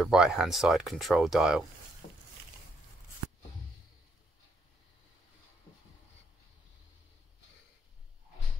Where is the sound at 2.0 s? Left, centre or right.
Left.